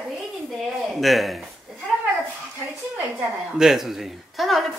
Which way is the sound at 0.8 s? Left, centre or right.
Centre.